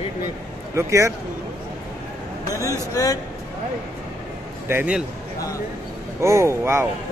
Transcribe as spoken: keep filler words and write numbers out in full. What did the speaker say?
Look here. Daniel straight. Daniel. Oh wow.